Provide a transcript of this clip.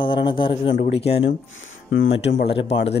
സാധാരണക്കാർക്ക് കണ്ടുപിടിക്കാനും മറ്റും വളരെ പാട്.